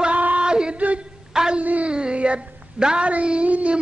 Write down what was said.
واحد عليت دارين.